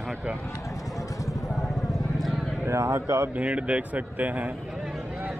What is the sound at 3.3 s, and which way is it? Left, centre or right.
A man's voice, right.